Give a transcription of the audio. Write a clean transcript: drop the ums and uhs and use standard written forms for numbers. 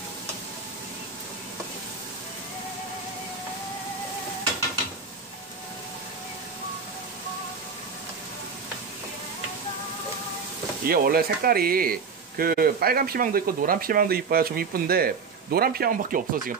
이게 원래 색깔이 그 빨간 피망도 있고 노란 피망도 이뻐야 좀 이쁜데 노란 피망밖에 없어 지금.